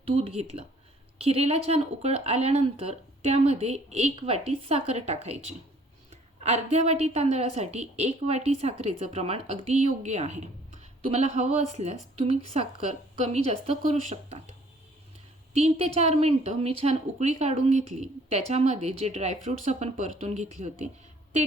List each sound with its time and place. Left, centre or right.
0.0 s a woman's voice: right
15.5 s a woman's voice: right